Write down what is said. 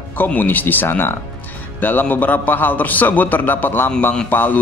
komunis di sana. Dalam beberapa hal tersebut terdapat lambang palu.